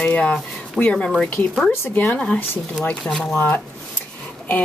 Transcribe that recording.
We Are Memory Keepers. Again, I seem to like them a lot.